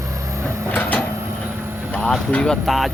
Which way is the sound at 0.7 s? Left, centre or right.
Left.